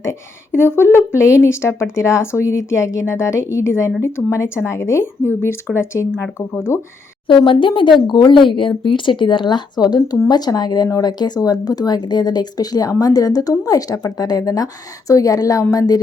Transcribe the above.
ಇದು full plane ಇಷ್ಟಪಡ್ತೀರಾ? So ಈ ರೀತಿಯಾಗಿ ಏನಾದರೆ ಈ ಡಿಸೈನ್ ನೋಡಿ, ತುಂಬಾ ಚೆನ್ನಾಗಿದೆ. ನೀವು ಬೀಡ್ಸ್ ಕೂಡ ಚೇಂಜ್ ಮಾಡ್ಕೋಬಹುದು. ಸೊ ಮಧ್ಯೆ ಮಧ್ಯೆ ಗೋಲ್ಡ್ ಬೀಡ್ಸ್ ಇಟ್ಟಿದ್ದಾರಲ್ಲ, ಸೊ ಅದನ್ನು ತುಂಬ ಚೆನ್ನಾಗಿದೆ ನೋಡೋಕ್ಕೆ. ಸೊ ಅದ್ಭುತವಾಗಿದೆ. ಅದರಲ್ಲಿ ಎಸ್ಪೆಷಲಿ ಅಮ್ಮಂದಿರಂತೂ ತುಂಬ ಇಷ್ಟಪಡ್ತಾರೆ ಅದನ್ನು. ಸೊ ಯಾರೆಲ್ಲ ಅಮ್ಮಂದಿರು.